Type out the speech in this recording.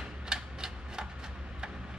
(no speech)